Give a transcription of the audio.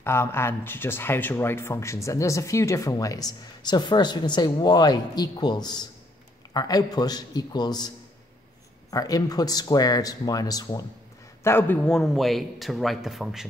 And just how to write functions. And there's a few different ways. So first we can say y equals our output equals our input squared minus 1. That would be one way to write the function.